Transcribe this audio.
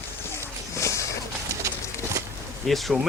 І що ми